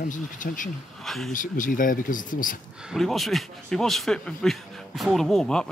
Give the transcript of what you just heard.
In contention? Was he there because it was? Well, he was fit before the warm-up.